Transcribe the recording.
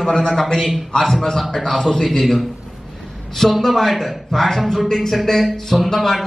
പറയുന്ന company RCM ആയിട്ട് associate ചെയ്യുന്നു. സ്വന്തമായിട്ട് ഫാഷൻ ഷൂട്ടിങ്സിന്റെ സ്വന്തമായിട്ട്.